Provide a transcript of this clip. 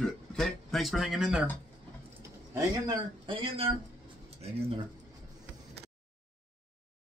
It. Okay, thanks for hanging in there. Hang in there, hang in there, hang in there.